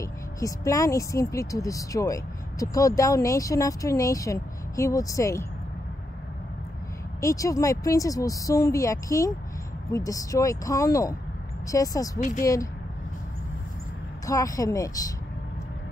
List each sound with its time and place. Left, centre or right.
0.0 s speech: centre
7.2 s speech: centre
12.2 s speech: left
14.2 s speech: centre